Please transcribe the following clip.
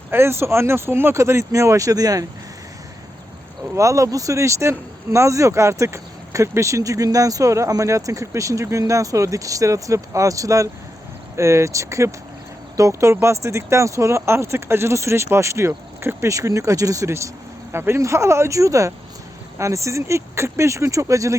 En son annem sonuna kadar itmeye başladı yani. Valla bu süreçte naz yok artık. 45. günden sonra, ameliyatın 45. günden sonra dikişler atılıp alçılar çıkıp doktor bas dedikten sonra artık acılı süreç başlıyor. 45 günlük acılı süreç. Ya benim hala acıyor da. Yani sizin ilk 45 gün çok acılı.